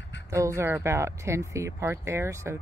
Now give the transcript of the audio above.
Those are about 10 feet apart there, so